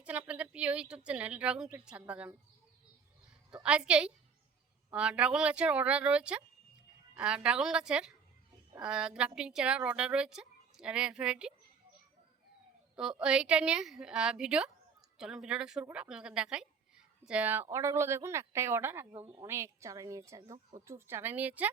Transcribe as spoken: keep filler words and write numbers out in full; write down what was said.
দেখছেন আপনাদের প্রিয় YouTube channel dragon fruit ছাদ বাগান। তো আজকেই ড্রাগন গাছের অর্ডার রয়েছে, ড্রাগন গাছের গ্রাফটিং চারার অর্ডার রয়েছে, রেয়ার ভ্যারাইটি। তো এইটা নিয়ে ভিডিও, চলুন ভিডিওটা শুরু করে আপনাকে দেখাই যে অর্ডারগুলো। দেখুন, একটাই অর্ডার, একদম অনেক চারা নিয়েছে, একদম প্রচুর চারা নিয়েছে।